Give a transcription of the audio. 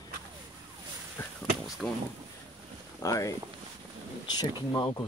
I don't know what's going on. Alright, checking my uncle's.